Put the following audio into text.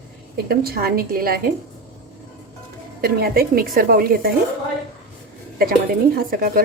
एकदम छान निघलेला आहे. तर मी आता एक मिक्सर बाउल घेत आहे, त्याच्यामध्ये मी हा सगळा गर.